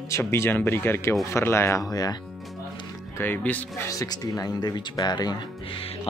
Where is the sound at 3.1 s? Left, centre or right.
Left.